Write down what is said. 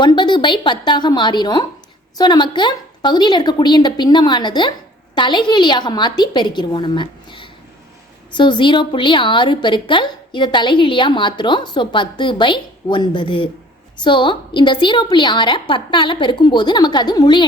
9/10 மாறிடும். ஸோ நமக்கு பகுதியில் இருக்கக்கூடிய இந்த பின்னமானது தலைகீழியாக மாற்றி பெருக்கிடுவோம் நம்ம. ஸோ 0.6 பெருக்கல் இதை தலைகீழியாக மாற்றுறோம். ஸோ 10/9. ஸோ இந்த 0.6 10ஆல் பெருக்கும்போது நமக்கு அது முழு.